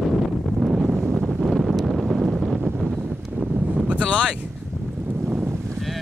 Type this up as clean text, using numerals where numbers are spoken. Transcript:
What's it like?